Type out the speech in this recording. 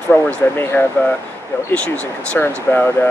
Throwers that may have issues and concerns about